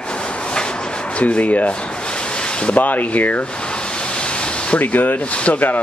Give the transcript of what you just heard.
To the body here, pretty good. It's still got a